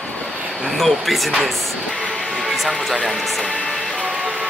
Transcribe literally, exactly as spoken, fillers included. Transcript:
No business. 여기 비상구 자리에 앉았어요.